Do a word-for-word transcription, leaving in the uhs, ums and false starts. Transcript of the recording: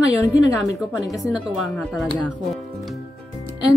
Ngayon, ginagamit ko pa rin kasi natuwa nga talaga ako. And